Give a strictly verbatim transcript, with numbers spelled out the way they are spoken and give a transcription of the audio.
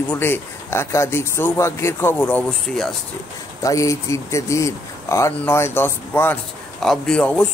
জীবনে একাধিক সৌভাগ্যের খবর অবশ্যই আসছে। তাই এই তিনটে দিন আট, নয়, দশ মার্চ আপনি অবশ্যই।